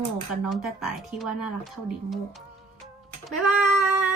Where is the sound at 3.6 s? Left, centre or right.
Left.